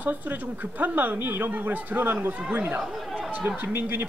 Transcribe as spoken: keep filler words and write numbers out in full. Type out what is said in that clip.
선수들의 조금 급한 마음이 이런 부분에서 드러나는 것으로 보입니다. 지금 김민균이.